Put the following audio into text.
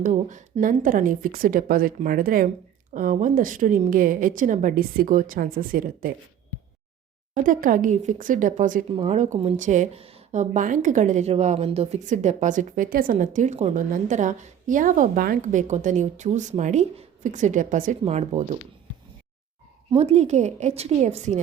ನಂತರ ನೀವು fixed deposit ಮಾಡಿದ್ರೆ ಒಂದಷ್ಟು ನಿಮಗೆ ಹೆಚ್ಚಿನ ಬಡ್ಡಿ ಸಿಗೋ ಚಾನ್ಸಸ್ ಇರುತ್ತೆ. ಅದಕ್ಕಾಗಿ ಫಿಕ್ಸ್ಡ್ ಡೆಪಾಸಿಟ್ ಮಾಡೋಕ್ಕೂ ಮುಂಚೆ ಬ್ಯಾಂಕ್ಗಳಲ್ಲಿರುವ ಒಂದು ಫಿಕ್ಸ್ಡ್ ಡೆಪಾಸಿಟ್ ವ್ಯತ್ಯಾಸನ ತಿಳ್ಕೊಂಡು ನಂತರ ಯಾವ ಬ್ಯಾಂಕ್ ಬೇಕು ಅಂತ ನೀವು ಚೂಸ್ ಮಾಡಿ ಫಿಕ್ಸ್ಡ್ ಡೆಪಾಸಿಟ್ ಮಾಡ್ಬೋದು. ಮೊದಲಿಗೆ HDFC.